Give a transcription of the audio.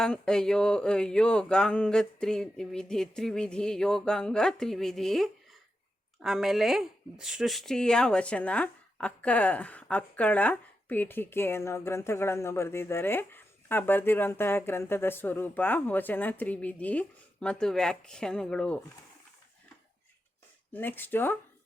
ಯೋಗಾಂಗ ತ್ರಿವಿಧಿ, ಯೋಗಾಂಗ ತ್ರಿವಿಧಿ, ಆಮೇಲೆ ಸೃಷ್ಟಿಯ ವಚನ, ಅಕ್ಕಳ ಪೀಠಿಕೆ ಅನ್ನೋ ಗ್ರಂಥಗಳನ್ನು ಬರೆದಿದ್ದಾರೆ. ಆ ಬರೆದಿರುವಂತಹ ಗ್ರಂಥದ ಸ್ವರೂಪ, ವಚನ ತ್ರಿವಿಧಿ ಮತ್ತು ವ್ಯಾಖ್ಯಾನಗಳು. ನೆಕ್ಸ್ಟು.